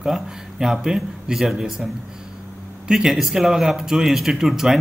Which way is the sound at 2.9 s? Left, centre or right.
Centre.